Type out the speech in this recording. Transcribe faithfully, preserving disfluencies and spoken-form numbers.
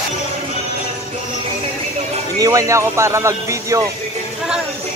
Iniwan niya ako para mag-video.